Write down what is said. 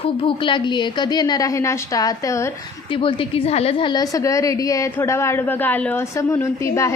खूप भूक लागली आहे, कधी येणार आहे नाश्ता? तर ती बोलते की झालं झालं, सगळं रेडी आहे, थोडा वाट बघा, आलं, असं म्हणून ती बाहेर.